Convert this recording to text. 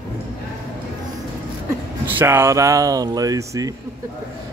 Chow down, Lacey.